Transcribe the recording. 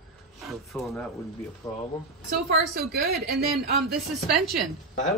So filling that wouldn't be a problem. So far, so good. And then the suspension.